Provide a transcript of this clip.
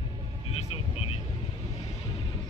These are so funny.